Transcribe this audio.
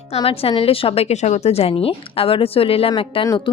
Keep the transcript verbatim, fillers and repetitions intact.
আমার চ্যানেলে সবাইকে স্বাগত জানিয়ে আবারও চলে এলাম একটা নতুন।